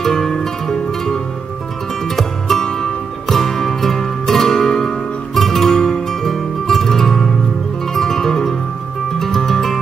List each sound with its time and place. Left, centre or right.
0.0 s music: centre